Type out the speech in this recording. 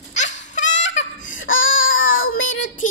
मेरो।